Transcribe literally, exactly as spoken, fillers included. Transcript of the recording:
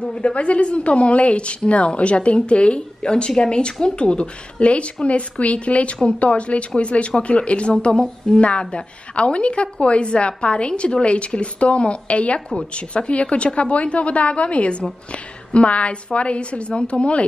Dúvida, mas eles não tomam leite? Não, eu já tentei antigamente com tudo. Leite com Nesquik, leite com Toddy, leite com isso, leite com aquilo. Eles não tomam nada. A única coisa parente do leite que eles tomam é Yakult. Só que o Yakult acabou, então eu vou dar água mesmo. Mas fora isso, eles não tomam leite.